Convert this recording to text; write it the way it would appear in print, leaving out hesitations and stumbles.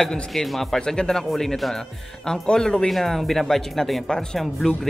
Dragon Scale, mga parts. Ang ganda ng kulay nito, no? Ang colorway ng binabike check natin yan, parang siyang blue gray.